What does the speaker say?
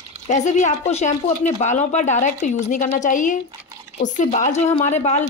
वैसे भी आपको शैम्पू अपने बालों पर डायरेक्ट यूज़ नहीं करना चाहिए, उससे बाल जो है हमारे बाल